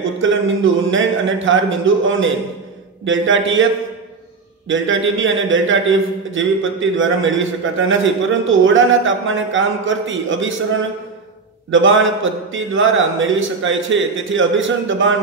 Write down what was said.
ઉત્કલન બિંદુ ઉન્નયન અને ઠાર બિંદુ અવનયન delta TF, delta TB અને ડેલ્ટા ટીએફ જેવી પદ્ધતિ દ્વારા મેળવી શકાતા નથી, પરંતુ ઓરડાના તાપમાને કામ કરતી અભિસરણ દબાણ પદ્ધતિ દ્વારા મેળવી શકાય છે. તેથી અભિસરણ દબાણ.